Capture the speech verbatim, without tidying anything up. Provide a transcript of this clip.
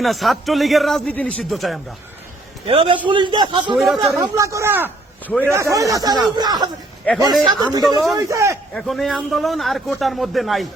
না, ছাত্রলীগের রাজনীতি নিষিদ্ধ চাই আমরা। এভাবে পুলিশ দিয়ে ছাত্রদের স্বৈরাচারী- হামলা করা স্বৈরাচারী হাসিনা। এখন এই আন্দোলন এখন এই আন্দোলন আর কোটার মধ্যে নাই।